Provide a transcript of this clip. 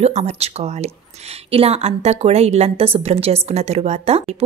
అమర్చుకోవాలి. ఇలా అంతా కూడా ఇల్లంతా శుభ్రం చేసుకున్న తరువాత.